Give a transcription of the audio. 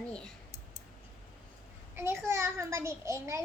นี่ อันนี้คือเราทำประดิษฐ์เองได้